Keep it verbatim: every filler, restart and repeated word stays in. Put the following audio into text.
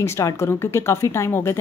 Start करूँ, क्योंकि काफ़ी टाइम हो गए थे।